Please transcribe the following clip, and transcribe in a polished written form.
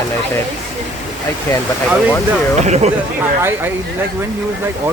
And I said, "I can, but I don't want to." I like when he was like all.